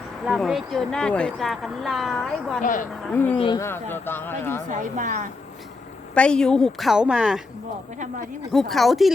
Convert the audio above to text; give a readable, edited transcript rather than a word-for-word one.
เราไม่ได้เจอหน้าเจอตากันหลายวันเลยนะคะ อืม เจอหน้าเจอตา ไปอยู่ไสมา ไปอยู่หุบเขามา บอกไปทำอะไรที่ หุบเขาที่